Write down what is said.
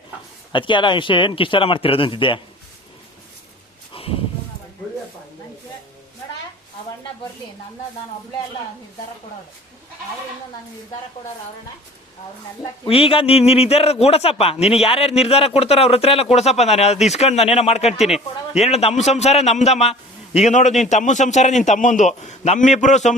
ಅದಕ್ಕೆ ಎಲ್ಲ ಇಷ್ಟ ಏನು ಇಷ್ಟೆಲ್ಲ ಮಾಡ್ತಿರೋದು ಅಂತಿದ್ದೆ. ನೋಡ, ಅವಣ್ಣ ಬರ್ಲಿ. ನಾನು ಒಬ್ಳೇ ಅಲ್ಲ ನಿರ್ಧಾರ ಕೊಡೋದು. ಅವ್ರು ಇನ್ನು ನಂಗೆ ನಿರ್ಧಾರ ಕೊಡೋರು ಅವ್ರನ್ನ ಅವ್ರನ್ನೆಲ್ಲ. ಈಗ ನೀನ್ ನಿರ್ಧಾರ ಕೊಡಸಪ್ಪ. ನಿನಗೆ ಯಾರ್ಯಾರು ನಿರ್ಧಾರ ಕೊಡ್ತಾರೋ ಅವ್ರ ಹತ್ರ ಎಲ್ಲ ಕೊಡಸಪ್ಪ. ನಾನು ಅದು ಇಸ್ಕೊಂಡು ನಾನೇನೋ ಮಾಡ್ಕೊಂತೀನಿ. ಏನು ನಮ್ಮ ಸಂಸಾರ ನಮ್ದಮ್ಮ. ಈಗ ನೋಡು, ನಿನ್ ತಮ್ಮನ ಸಂಸಾರ ನಿನ್ ತಮ್ಮಂದು, ನಮ್ಮಿಬ್ರು.